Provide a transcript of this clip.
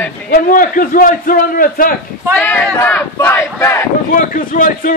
When workers' rights are under attack, Stand up, fight back! When workers' rights are